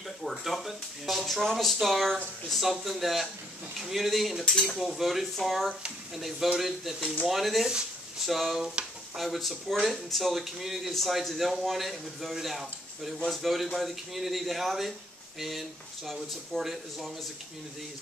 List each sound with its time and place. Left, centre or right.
0.2 s speech: centre
8.8 s speech: centre
9.1 s speech: centre